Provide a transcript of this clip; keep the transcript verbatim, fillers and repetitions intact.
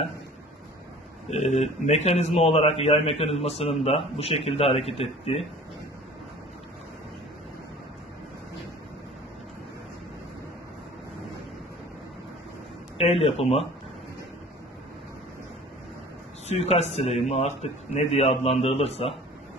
E, mekanizma olarak yay mekanizmasının da bu şekilde hareket ettiği. El yapımı suikast silahı mı artık ne diye adlandırılırsa.